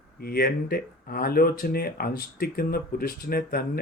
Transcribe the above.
എന്റെ ആലോചനയെ അനുഷ്ഠിക്കുന്ന പുരുഷനെ തന്നെ.